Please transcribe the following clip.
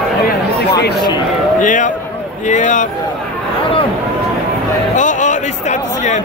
Oh yeah, the Mystic Stage is over here. Yep. Yep. Oh, they stopped us again.